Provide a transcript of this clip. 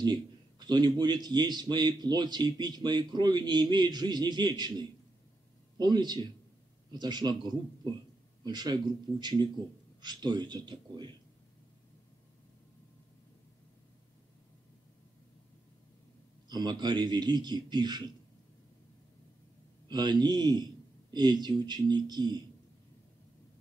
Кто не будет есть моей плоти и пить моей крови, не имеет жизни вечной. Помните, отошла группа, большая группа учеников. Что это такое? А Макарий Великий пишет, они, эти ученики,